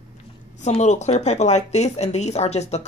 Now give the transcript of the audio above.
Some little clear paper like this, and these are just the